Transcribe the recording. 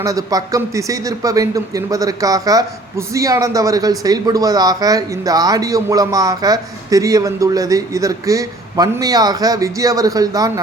தனது பக்கம் திசை திருப்ப வேண்டும் என்பதற்காக புஸ்ஸி ஆனந்த் அவர்கள் செயல்படுவதாக இந்த ஆடியோ மூலமாக தெரிய வந்துள்ளது. இதற்கு வன்மையாக விஜய் அவர்கள்தான்.